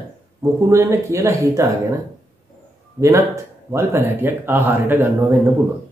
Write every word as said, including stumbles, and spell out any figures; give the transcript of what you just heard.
මුකුණු වෙන්න කියලා හිතාගෙන වෙනත් වල් පැලැටියක් ආහාරයට ගන්නවා වෙන්න පුළුවන්.